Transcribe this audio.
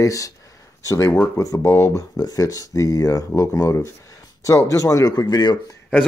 So they work with the bulb that fits the locomotive. So just wanted to do a quick video. As